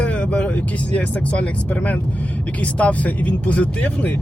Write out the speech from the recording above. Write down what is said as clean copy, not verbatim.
Якийсь є сексуальний експеримент, який стався, і він позитивний.